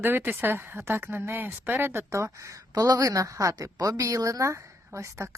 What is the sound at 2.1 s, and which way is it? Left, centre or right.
A woman's voice, right.